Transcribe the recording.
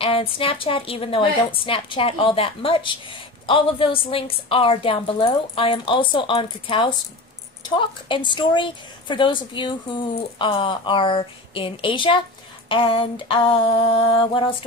And Snapchat, even though I don't Snapchat all that much. All of those links are down below. I am also on KakaoTalk and Story for those of you who are in Asia. And what else do